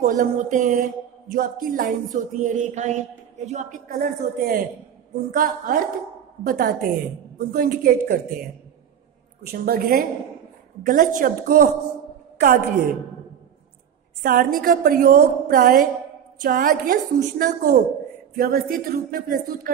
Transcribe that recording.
Column होते हैं, जो आपकी लाइंस होती हैं, रेखाएं, या जो आपके कलर्स होते हैं, उनका अर्थ बताते हैं, उनको इंडिकेट करते हैं। क्वेश्चन नंबर है, गलत शब्द को काटिए। सारणी का प्रयोग प्राय चार्ट या सूचना को व्यवस्थित रूप में प्रस्तुत।